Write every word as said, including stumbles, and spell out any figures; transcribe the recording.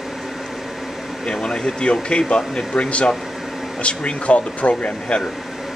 And when I hit the OK button, it brings up a screen called the program header.